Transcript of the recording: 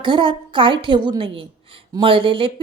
घरात काय ठेवू नये? मळलेले.